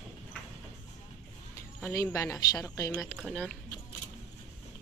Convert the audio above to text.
حالا این بنفشه رو قیمت کنم.